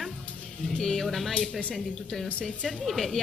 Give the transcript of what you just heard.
che oramai è presente in tutte le nostre iniziative, e